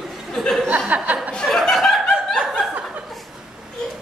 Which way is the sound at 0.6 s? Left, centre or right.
Right.